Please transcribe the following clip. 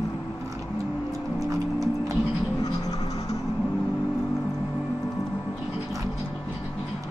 (no speech)